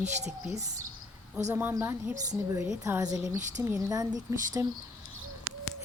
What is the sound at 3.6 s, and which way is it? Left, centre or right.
Speech, centre.